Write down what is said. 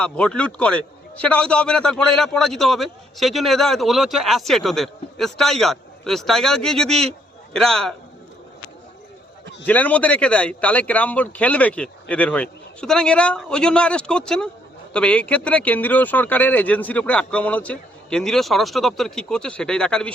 Vote লুট করে, সেটা হয়তো হবে না, তারপরে এরা পরাজিত হবে। সেই জন্য এরা ওগুলো হচ্ছে অ্যাসেট ওদের, স্ট্রাইকার। তো স্ট্রাইকারকে যদি এরা জেলের মধ্যে রেখে দেয়, তাহলে ক্যারাম বোর্ড খেলবে কে এদের হয়ে? সুতরাং এরা ওই জন্য অ্যারেস্ট করছে না। তবে এক্ষেত্রে কেন্দ্রীয় সরকারের এজেন্সির উপরে আক্রমণ হচ্ছে, কেন্দ্রীয় স্বরাষ্ট্র দপ্তর কী করছে সেটাই দেখার বিষয়।